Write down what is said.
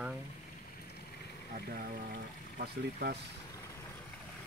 Ada fasilitas.